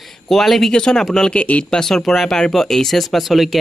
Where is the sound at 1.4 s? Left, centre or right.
Left.